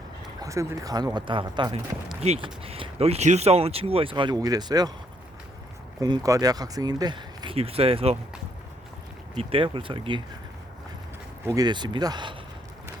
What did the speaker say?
학생들이 간혹 왔다 갔다 하네요. 여기 기숙사 오는 친구가 있어가지고 오게 됐어요. 공과대학 학생인데 기숙사에서 있대요. 그래서 여기 오게 됐습니다.